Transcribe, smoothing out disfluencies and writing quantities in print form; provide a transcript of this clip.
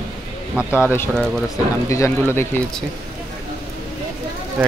মাত্র 250 টাকা করে সেট। আমি ডিজাইনগুলো দেখিয়েছি।